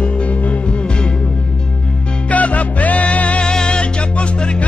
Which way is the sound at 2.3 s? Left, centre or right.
Left.